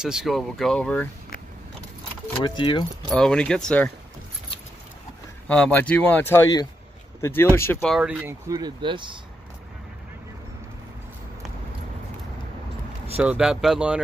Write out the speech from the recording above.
Cisco will go over with you when he gets there. I do want to tell you, the dealership already included this. So that bedliner